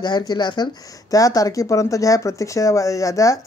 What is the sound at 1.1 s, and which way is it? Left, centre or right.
Speech, left.